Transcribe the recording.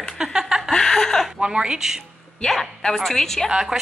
One more each? Yeah, that was two each, yeah.